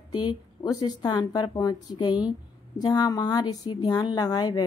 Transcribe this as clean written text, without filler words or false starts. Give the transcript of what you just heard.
उस स्थान पर पहुंच गईं जहां महर्षि ध्यान लगाए बैठे।